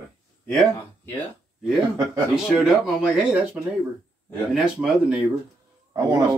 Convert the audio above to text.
Yeah. Yeah. Yeah. He showed up, and I'm like, hey, that's my neighbor. Yeah. And that's my other neighbor. I want